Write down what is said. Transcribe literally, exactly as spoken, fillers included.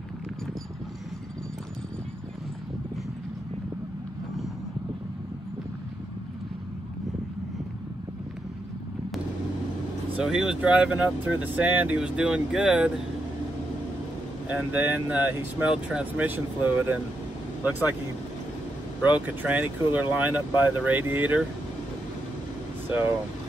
So he was driving up through the sand, he was doing good, and then uh, he smelled transmission fluid, and looks like he broke a tranny cooler line up by the radiator. So.